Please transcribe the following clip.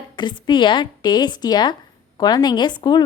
கிறிஸ்பியாக டேஸ்டியாக குழந்தைங்க ஸ்கூல்.